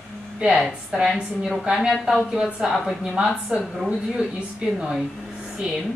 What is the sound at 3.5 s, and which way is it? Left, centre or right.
A woman's voice, centre.